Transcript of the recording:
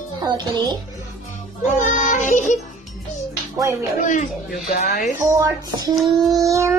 Hello Kitty. Wait, wait, wait. You guys. 14.